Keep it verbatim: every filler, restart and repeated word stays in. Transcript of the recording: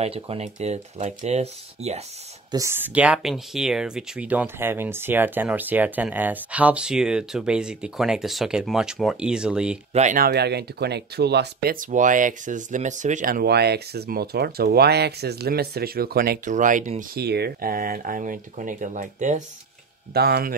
Try to connect it like this. Yes. This gap in here, which we don't have in C R ten or C R ten S, helps you to basically connect the socket much more easily. Right now we are going to connect two last bits, Y-axis limit switch and Y-axis motor. So Y-axis limit switch will connect right in here, and I'm going to connect it like this. Done.